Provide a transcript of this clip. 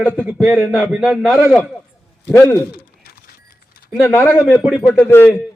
இடத்துக்கு பேர் என்ன அப்படின்னா நரகம், ஹெல். இந்த நரகம் எப்படிப்பட்டது?